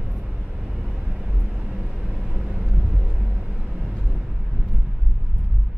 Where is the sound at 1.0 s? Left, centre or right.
Centre.